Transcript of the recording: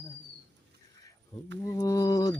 O.